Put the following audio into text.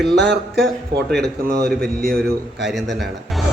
പിള്ളേർക്ക് ഫോട്ടോ എടുക്കുന്നത് ഒരു വലിയൊരു കാര്യം തന്നെയാണ്.